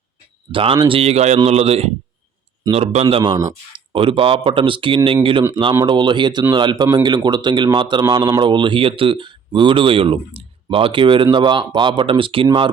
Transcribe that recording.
ദാനം ചെയ്യുക എന്നുള്ളത് നിർബന്ധമാണ്. ഒരു പാവപ്പെട്ട മിസ്കീനെങ്കിലും നമ്മുടെ ഉളുഹിയ്യത്തിൽ നിന്ന് അല്പമെങ്കിലും കൊടുത്തെങ്കിൽ മാത്രമാണ് നമ്മുടെ ഉളുഹിയ്യത്ത് വീടുകയുള്ളൂ. ബാക്കി വരുന്നവ പാവപ്പെട്ട മിസ്കീന്മാർ.